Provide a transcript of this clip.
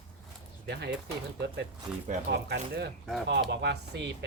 เดี๋ยวให้ FC เพิ่นจดไป 486 พร้อมกันเด้อ ครับ พ่อบอกว่า